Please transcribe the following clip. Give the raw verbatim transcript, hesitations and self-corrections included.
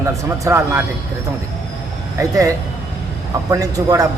వందల సంవత్సరాల నాటి క్రితంది. అయితే అప్పటి నుంచి కూడా.